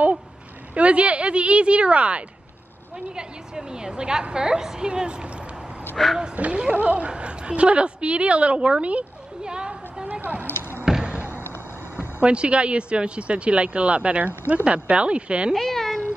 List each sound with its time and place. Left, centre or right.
0.7 s speech: right
3.2 s speech: centre
6.0 s speech: centre
6.3 s a woman's voice: right
10.5 s a sound: left
12.0 s speech: right
15.5 s cat: centre